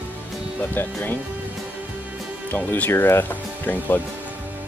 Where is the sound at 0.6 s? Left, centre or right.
Left.